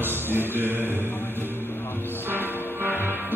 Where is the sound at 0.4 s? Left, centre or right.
Right.